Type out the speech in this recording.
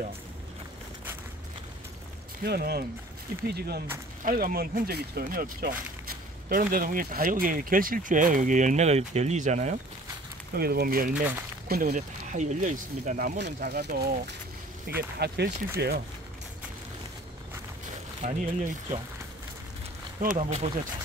이거는 잎이 지금 갉아먹은 흔적이 전혀 없죠. 이런 데도 보면 다 여기 결실주예요. 여기 열매가 이렇게 열리잖아요. 여기도 보면 열매 군데군데 다 열려 있습니다. 나무는 작아도 이게 다 결실주예요. 많이 열려 있죠. 이것도 한번 보세요.